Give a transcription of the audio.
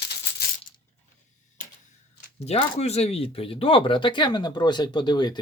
Дякую за відповідь. Добре, таке мене просять подивитися.